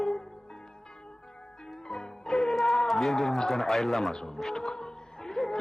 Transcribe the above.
Birbirimizden ayrılamaz olmuştuk.